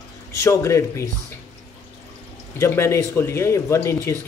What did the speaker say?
Show grade piece. जब मैंने इसको लिया ये 1 इंच।